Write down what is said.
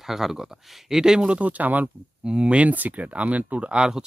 থাকার কথা। এটাই মূলত হচ্ছে আমার মেন সিক্রেট। আমি আর হচ্ছে।